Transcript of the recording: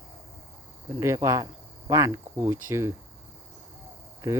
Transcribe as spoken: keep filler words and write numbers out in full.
เพิ่นเรียกว่าบ้านคูจือ หรือ